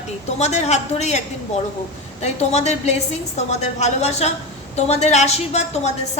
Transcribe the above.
তোমাদের হাত ধরেই একদিন বড় হোক। তাই তোমাদের ব্লেসিংস, তোমাদের ভালোবাসা, তোমাদের আশীর্বাদ, তোমাদের।